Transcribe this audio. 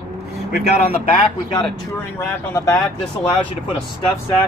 We've got on the back, we've got a touring rack on the back. This allows you to put a stuff sack.